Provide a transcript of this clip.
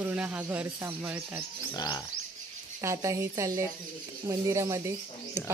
पूर्ण हा घर सांभाळतात. तर आता हे चालले मंदिरामध्ये.